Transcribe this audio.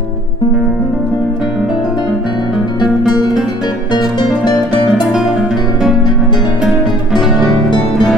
(no speech)